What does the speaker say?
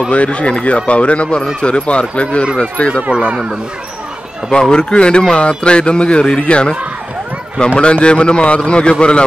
സ്വാഭാവികമായിട്ട് ക്ഷീണിക്കുക. അപ്പൊ അവരെന്നെ പറഞ്ഞു ചെറിയ പാർക്കിലേക്ക് കയറി റെസ്റ്റ് ചെയ്താൽ കൊള്ളാമെന്നുണ്ടെന്ന്. അപ്പൊ അവർക്ക് വേണ്ടി മാത്രമായിട്ടൊന്ന് കയറിയിരിക്കുകയാണ്. നമ്മുടെ എൻജോയ്മെന്റ് മാത്രം നോക്കിയാൽ പോരല്ലോ.